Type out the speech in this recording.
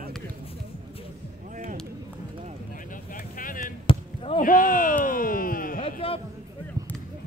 Oh, yeah. Wind up that cannon. Oh! Heads up.